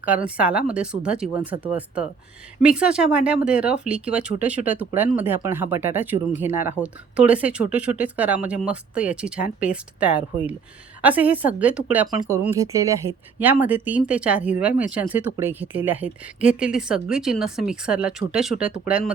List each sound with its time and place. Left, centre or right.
0.3 s speech: centre